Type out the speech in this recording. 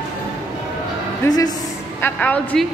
This is at LG.